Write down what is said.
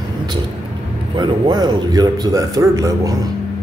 It's quite a while to get up to that third level, huh?